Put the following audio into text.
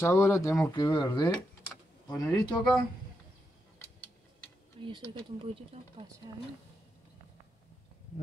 Ahora tenemos que ver de poner esto acá. Ahí acércate un poquitito para hacer.